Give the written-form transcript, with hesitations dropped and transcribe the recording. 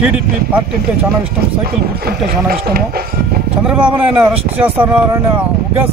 TDP party అంటే చాలా ఇష్టం, సైకిల్ గుర్తుంటే చాలా ఇష్టము. చంద్రబాబు నాయుడు అరెస్ట్ చేస్తున్నారని.